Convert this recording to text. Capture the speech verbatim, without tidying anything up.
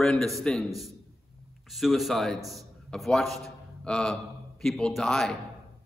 Horrendous things, suicides. I've watched uh, people die.